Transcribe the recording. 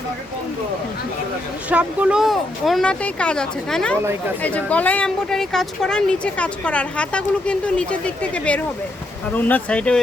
সবগুলো ওড়নাতেই কাজ আছে, তাই না? এই যে গলায় এমব্রয়ডারি কাজ করা, নিচে কাজ করার, হাতাগুলো কিন্তু নিচের দিক থেকে বের হবে। আর অন্য সাইডে।